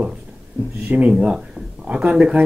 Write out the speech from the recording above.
わっつって。市民があかんで買い。